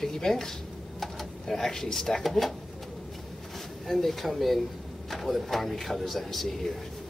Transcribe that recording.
Piggy banks. They're actually stackable, and they come in all the primary colors that you see here.